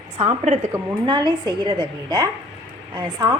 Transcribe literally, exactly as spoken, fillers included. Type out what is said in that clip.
சாப்பிட்றதுக்கு முன்னாலே செய்கிறத விட சாப்.